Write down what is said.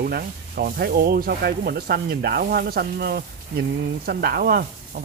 Nắng. Còn thấy ôi sao cây của mình nó xanh nhìn đã quá, nó xanh nhìn xanh đã quá. Không.